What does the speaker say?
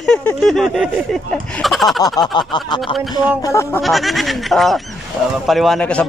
Kwentuhan ka lang. Paliwanag ka sa